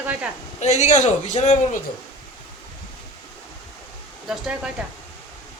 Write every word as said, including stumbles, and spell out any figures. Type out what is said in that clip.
কয়টা? আরে এদিকে আসো, বিছানায় বলবো তো। দশ টাকা কয়টা?